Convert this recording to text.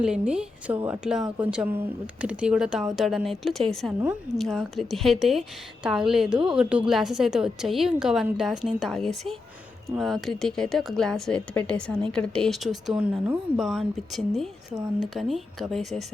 లేండి. సో అట్లా కొంచెం కృతి కూడా తాగుతాడు అన్నట్లు చేశాను. ఇంకా కృతి అయితే తాగలేదు. ఒక 2 గ్లాసెస్ అయితే వచ్చాయి. ఇంకా 1 గ్లాస్ నేను తాగేసి కృతికి అయితే ఒక గ్లాస్ ఎత్తి పెట్టేశాను. ఇక్కడ టేస్ట్ చూస్తూ ఉన్నాను, బాగా అనిపించింది. సో అందుకని ఇంకా వేసేసాను.